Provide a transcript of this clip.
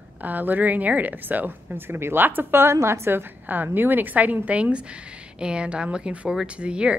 literary narrative. So there's going to be lots of fun, lots of new and exciting things, and I'm looking forward to the year.